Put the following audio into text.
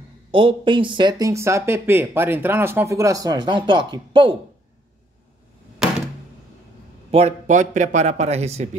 Open Settings App para entrar nas configurações. Dá um toque. Pô! Pode preparar para receber.